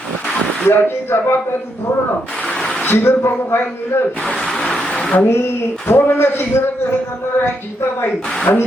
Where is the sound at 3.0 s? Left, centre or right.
Left.